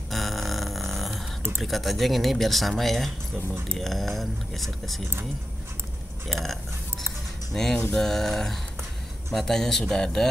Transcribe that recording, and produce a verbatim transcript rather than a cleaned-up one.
Uh, duplikat aja yang ini biar sama ya. Kemudian geser ke sini ya. Ini udah matanya sudah ada.